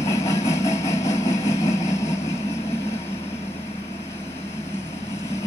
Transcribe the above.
(no speech)